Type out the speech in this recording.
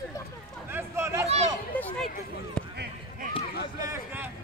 Let's go, let's go. Hey, hey, players there.